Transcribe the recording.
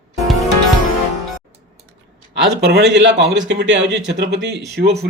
आज परभणी जिल्हा काँग्रेस कमिटी आयोजित छत्रपती शिवफुले.